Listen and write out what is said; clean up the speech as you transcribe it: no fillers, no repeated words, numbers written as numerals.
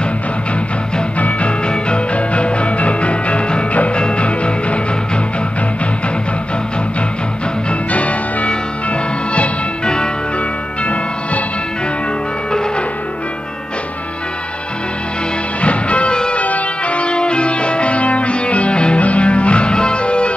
(no speech)